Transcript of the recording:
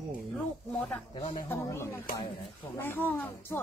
ลูกมดอะ แต่ว่าในห้องมันบ่มีไฟนะ ในห้องอะ